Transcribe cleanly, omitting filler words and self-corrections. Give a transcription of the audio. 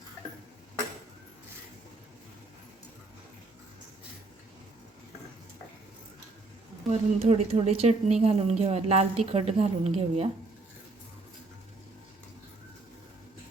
वरून थोडी थोडी चटणी घालून घेऊया, लाल तिखट घालून घेऊया.